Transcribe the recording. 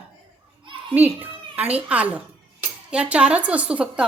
मीठ आणि आलं, या चारच वस्तू फक्त.